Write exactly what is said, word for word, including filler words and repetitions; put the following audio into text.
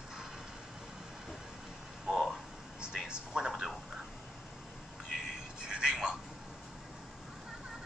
不，Stins 不会那么对我们的。你确定吗？